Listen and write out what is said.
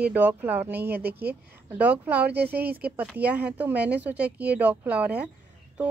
ये dog flower नहीं है, देखिए डॉग फ्लावर जैसे ही इसके पत्तियां हैं, तो मैंने सोचा कि ये डॉग फ्लावर है। तो।